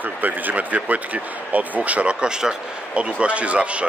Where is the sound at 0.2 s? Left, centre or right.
Right.